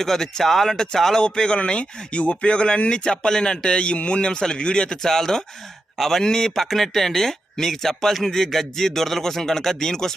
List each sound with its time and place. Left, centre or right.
0.0 s speech: centre
1.2 s a man's voice: left
5.0 s speech: centre
6.2 s a man's voice: centre
6.6 s speech: centre